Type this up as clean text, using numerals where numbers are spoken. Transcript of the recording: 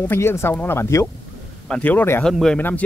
Phanh đĩa đằng sau nó là bản thiếu. Bản thiếu nó rẻ hơn 10-15 triệu.